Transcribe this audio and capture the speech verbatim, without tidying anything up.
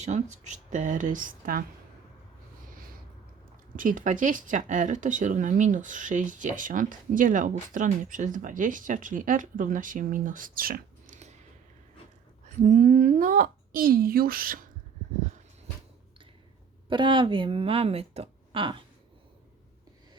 tysiąc czterysta. Czyli dwadzieścia R to się równa minus sześćdziesiąt. Dzielę obustronnie przez dwadzieścia, czyli R równa się minus trzy. No i już prawie mamy to A.